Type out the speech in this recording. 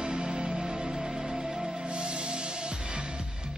(no speech)